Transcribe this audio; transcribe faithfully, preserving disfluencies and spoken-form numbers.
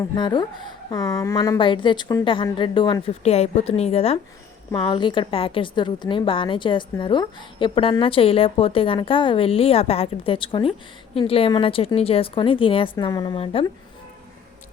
ఉంటున్నారు. మనం బయట తెచ్చుకుంటే hundred one fifty అయిపోతున్నాయి కదా. మామూలుగా ఇక్కడ ప్యాకెట్స్ దొరుకుతున్నాయి, బాగానే చేస్తున్నారు. ఎప్పుడన్నా చేయలేకపోతే కనుక వెళ్ళి ఆ ప్యాకెట్ తెచ్చుకొని ఇంట్లో ఏమన్నా చట్నీ చేసుకొని తినేస్తున్నాం అన్నమాట.